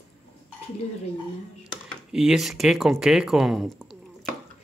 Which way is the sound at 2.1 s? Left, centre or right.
Centre.